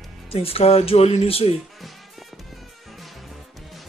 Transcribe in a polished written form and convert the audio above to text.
Tem que ficar de olho nisso aí.